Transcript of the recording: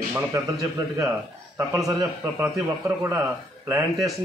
మన పెద్దలు చెప్పినట్టుగా తప్పనిసరిగా ప్రతి ఒక్కరు కూడా ప్లాంటేషన్.